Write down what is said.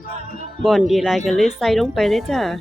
บอนดีหลายก็เลยใส่ลงไปเลยจ้า